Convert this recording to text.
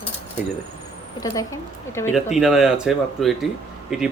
এই যে দেখেন, এটা দেখেন, এটা 3 আনায় আছে মাত্র। এটি।